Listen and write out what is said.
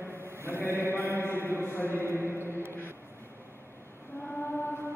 На горе памяти в Иерусалиме.